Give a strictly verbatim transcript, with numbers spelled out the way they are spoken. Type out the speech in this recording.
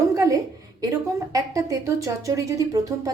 গরমকালে এরকম একটা তেতো চচ্চড়ি যদি প্রথম।